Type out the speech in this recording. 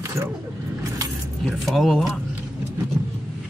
So you're gonna follow along.